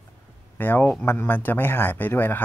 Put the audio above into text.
แล้วมันจะไม่หายไปด้วยนะครับ